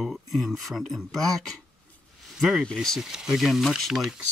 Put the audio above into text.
In front and back. Very basic. Again, much like